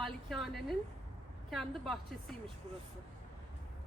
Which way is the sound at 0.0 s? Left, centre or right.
Centre.